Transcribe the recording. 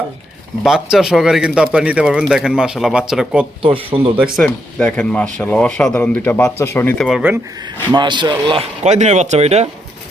বাচ্চা সহকারে কিন্তু আপনারা নিতে পারবেন। দেখেন মাশাআল্লাহ বাচ্চাটা কত সুন্দর, দেখছেন? দেখেন মাশাআল্লাহ অসাধারণ দুইটা বাচ্চা সহ নিতে পারবেন মাশাআল্লাহ। কয়দিনের বাচ্চা ভাই এটা?